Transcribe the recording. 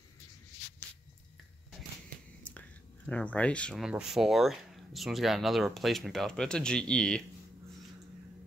Alright, so number 4. This one's got another replacement belt, but it's a GE.